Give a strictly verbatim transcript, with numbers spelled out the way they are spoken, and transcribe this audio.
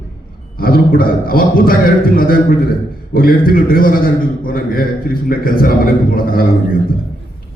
ಆದರೂ ಕೂಡ ಅವಾಗ ಕೂತಾಗ ಎರಡು ತಿಂಗಳು ಅದೇ ಅನ್ಕೊಳ್ತಿದ್ದೆ, ಹೋಗ್ಲಿ ಎರಡು ತಿಂಗಳು ಡ್ರೈವರ್ ಆಗ ನನಗೆ ಆ್ಯಕ್ಚುಲಿ ಸುಮ್ಮನೆ ಕೆಲಸ ಎಲ್ಲ ಮನೆ ಕೂತ್ಕೊಳ್ಳೋಕ್ಕಾಗಲ್ಲ ನನಗೆ ಅಂತ.